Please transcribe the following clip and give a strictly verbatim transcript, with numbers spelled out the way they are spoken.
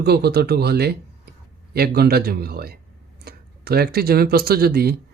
কতটুকু হলে এক ঘন্টা জমি হয়? তো একটি জমি প্রস্থ যদি